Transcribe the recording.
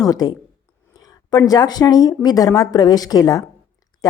होते. पण ज्या क्षणी मी धर्मात प्रवेश केला.